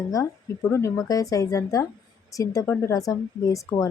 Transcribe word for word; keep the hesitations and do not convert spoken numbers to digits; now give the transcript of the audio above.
ఇప్పుడు నిమ్మకాయ సైజ్ అంతా చింతపండు రసం వేసుకోవాలి.